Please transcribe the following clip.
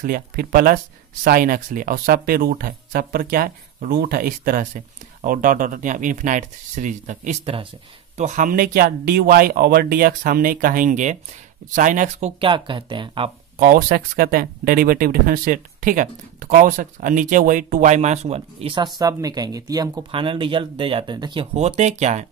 लिया, फिर plus sine x लिया, और सब पे रूट है, सब पर क्या है, रूट है, इस तरह से, और dot dot dot यहाँ इन्फिनाइट सीरीज तक इस तरह से। तो हमने क्या dy over dx हमने कहेंगे, साइन एक्स को क्या कहते हैं आप, कॉस एक्स कहते हैं, डेरिवेटिव डिफरेंशिएट, ठीक है। तो कॉस एक्स और नीचे वही 2y - 1, ऐसा सब में कहेंगे, तो ये हमको फाइनल रिजल्ट दे जाते हैं। देखिए होते क्या है।